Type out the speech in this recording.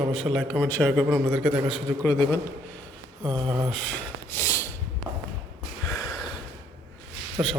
অবশ্যই like, comment, share করবেন, আপনাদেরকে দেখার সুযোগ করে দেবেন। আর তো।